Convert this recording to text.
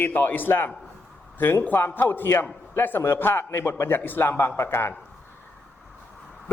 ต่ออิสลาม ถึงความเท่าเทียมและเสมอภาคในบทบัญญัติอิสลามบางประการ